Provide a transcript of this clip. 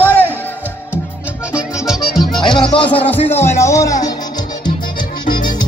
Ahí para toda esa racita bailadora.